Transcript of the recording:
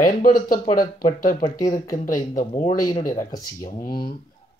பயன்படுத்தப்பட்டிருக்கின்ற இந்த மூளையினுடைய ரகசியம்.